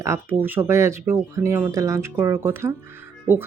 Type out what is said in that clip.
আপু সবাই আসবে, ওখানেই আমাদের লাঞ্চ করার কথা।